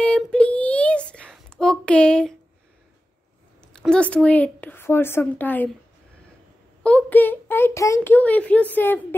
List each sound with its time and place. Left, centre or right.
0.0 s child singing: centre
3.6 s a woman's voice: centre
6.8 s a child's voice: centre